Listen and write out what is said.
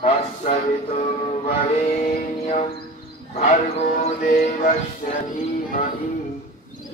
तत्सवितुर्वरेण्यं भर्गो देवस्य धीमहि।